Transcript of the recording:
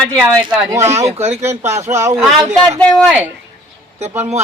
આજે આવે એટલા વાગે. હું આવું કરી કરીને પાછો આવું. આવતા જ નહીં હોય. તે પણ હું.